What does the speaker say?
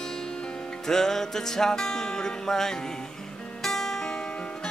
เธอจะชักหรือไม่